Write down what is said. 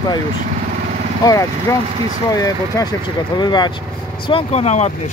Tutaj już orać grządki swoje, bo trzeba się przygotowywać. Słonko nam ładnie.